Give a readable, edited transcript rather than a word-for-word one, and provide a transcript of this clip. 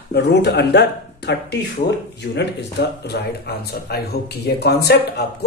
Root under 34 unit is the right answer. I hope कि ये concept आपको।